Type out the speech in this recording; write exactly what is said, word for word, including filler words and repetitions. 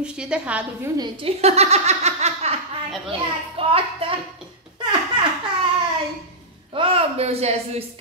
Vestido errado, viu, gente? Aqui é a costa. Oh, meu Jesus.